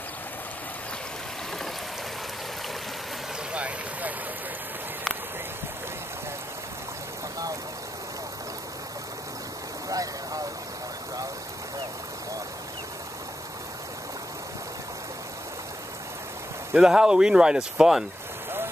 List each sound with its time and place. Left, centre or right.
3.5 s vehicle: centre
9.8 s vehicle: right
16.7 s speech: centre